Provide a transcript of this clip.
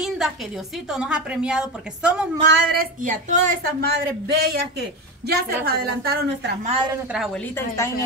Lindas que Diosito nos ha premiado porque somos madres, y a todas esas madres bellas que ya se los adelantaron nuestras madres, nuestras abuelitas, y están en